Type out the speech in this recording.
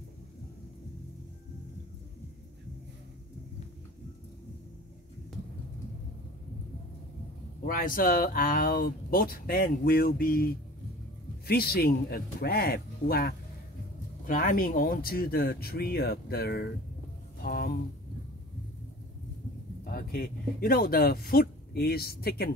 Right, so our boatman will be fishing a crab who are climbing onto the tree of the palm. Okay, you know the foot is taken.